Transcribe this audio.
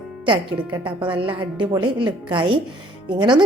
സെറ്റാക്കി എടുക്കട്ടെ. അപ്പോൾ നല്ല അടിപൊളി ലുക്കായി. ഇങ്ങനൊന്നും.